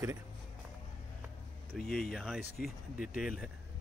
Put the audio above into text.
करें तो ये यहाँ इसकी डिटेल है।